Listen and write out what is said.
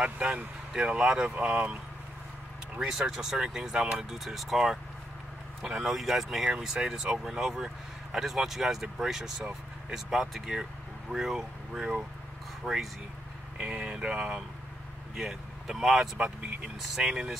I did a lot of research on certain things that I want to do to this car. And I know you guys been hearing me say this over and over. I just want you guys to brace yourself. It's about to get real, real crazy. And yeah, the mod's about to be insane in this.